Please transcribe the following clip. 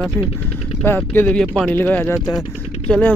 फिर पाइप के ज़रिए पानी लगाया जाता है। चलें।